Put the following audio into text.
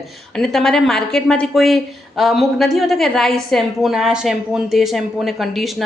અને તમારે માર્કેટમાંથી કોઈ અમુક નથી હોતા કે રાઈસ શેમ્પૂ ને આ શેમ્પૂ ને તે શેમ્પૂ ને કન્ડિશનર.